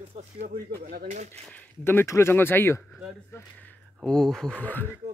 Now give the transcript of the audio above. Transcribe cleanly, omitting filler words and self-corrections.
एकदमै ठुलो जङ्गल छ है यो। ओहो।